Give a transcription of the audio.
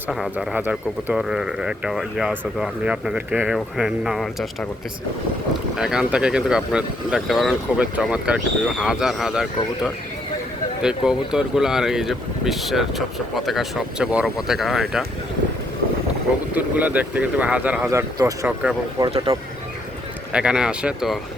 হাজার হাজার কবুতরের একটা ইয়ে আছে, তো আমি আপনাদেরকে ওখানে নেওয়ার চেষ্টা করতেছি। এখান থেকে কিন্তু আপনারা দেখতে পারেন খুবই চমৎকার একটি ভিউ, হাজার হাজার কবুতর। তো এই কবুতরগুলো আর এই যে বিশ্বের সবচেয়ে পতাকা, সবচেয়ে বড় পতাকা এটা। কবুতরগুলো দেখতে কিন্তু হাজার হাজার দর্শক এবং পর্যটক এখানে আসে। তো।